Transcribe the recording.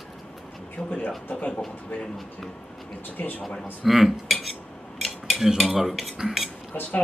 局であったかいご飯食べれるのってめっちゃテンション上がりますよね。うん。テンション上がる。昔から。